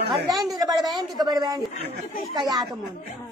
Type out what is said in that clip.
हरबैंडी बड़बैंडी बड़बैंडी इसका याद मन।